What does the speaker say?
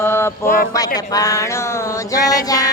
પોપટ પાણો જો.